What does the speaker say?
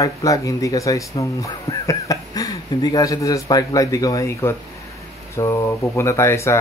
Spark plug, hindi ka size nung hindi kasya doon sa spark plug, di ko maikot. So pupunta tayo sa